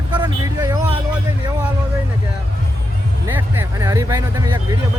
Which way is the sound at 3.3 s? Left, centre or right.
Centre.